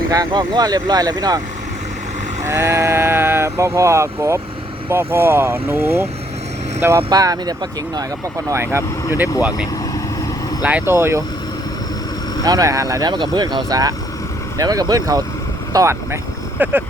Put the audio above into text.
ข้างคอกงัวเรียบร้อยแล้วพี่น้อง บ่พ้อกบ บ่พ้อหนู แต่ว่าปลามีแต่ปลาเข็งน้อยกับปลาค่อน้อยครับ อยู่ในบวกนี่ หลายโตอยู่ เอาหน่อยหันหลังเดี๋ยวมันก็เบื้อนเขาสา เดี๋ยวมันก็เบื้อนเขาตอดไหม